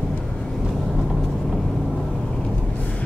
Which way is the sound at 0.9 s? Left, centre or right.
Centre.